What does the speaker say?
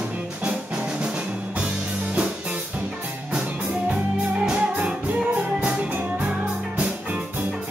Yeah, do it now.